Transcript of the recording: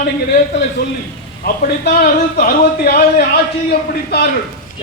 நேரத்தில் சொல்லி அப்படித்தான் 66 ஆட்சியை பிடித்தார்கள்.